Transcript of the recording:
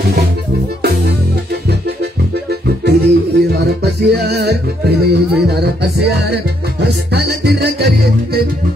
Te de llevar a pasear, te de llevar a pasear hasta la tierra caliente.